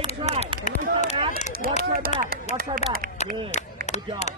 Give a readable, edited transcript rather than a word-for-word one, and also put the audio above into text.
Try. Watch our back. Watch our back. Good. Good job.